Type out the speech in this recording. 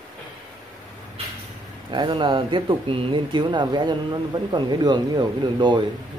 Đấy, xong là tiếp tục nghiên cứu là vẽ cho nó vẫn còn cái đường như ở cái đường đồi.